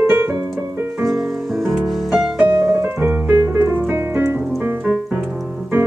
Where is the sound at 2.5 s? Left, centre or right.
Right.